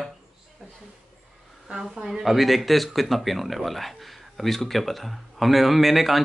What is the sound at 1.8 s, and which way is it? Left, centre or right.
Speech, centre.